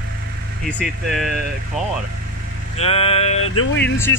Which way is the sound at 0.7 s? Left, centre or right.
Centre.